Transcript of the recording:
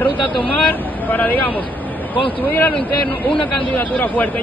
Ruta a tomar para, digamos, construir a lo interno una candidatura fuerte.